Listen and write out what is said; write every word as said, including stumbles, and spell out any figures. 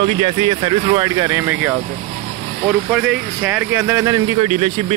होगी जैसे ये सर्विस प्रोवाइड कर रहे हैं मेरे ख्याल से। और ऊपर से शहर के अंदर अंदर इनकी कोई डीलरशिप भी।